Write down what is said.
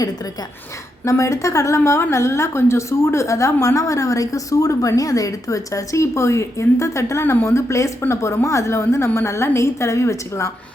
எடுத்திருக்கேன். நம்ம எடுத்த கடலை மாவை நல்லா கொஞ்சம் சூடு, அதாவது மணம் வர வரைக்கும் சூடு பண்ணி அதை எடுத்து வச்சாச்சு. இப்போ எந்த தட்டில் நம்ம வந்து ப்ளேஸ் பண்ண போகிறோமோ அதில் வந்து நம்ம நல்லா நெய் தடவி வச்சுக்கலாம்.